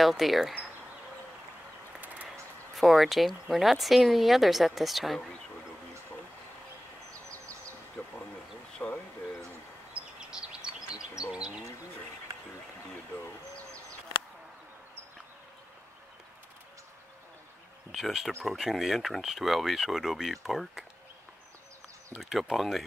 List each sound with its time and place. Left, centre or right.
0.0 s speech: centre
2.7 s speech: centre
8.0 s a sound: left
8.7 s a sound: centre
10.3 s bird: centre
17.9 s speech: centre
22.2 s speech: centre